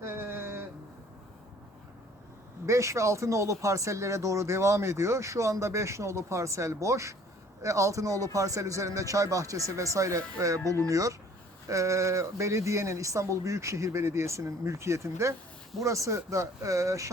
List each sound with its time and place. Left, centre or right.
0.0 s a sound: right
2.6 s a man's voice: right
15.8 s a man's voice: right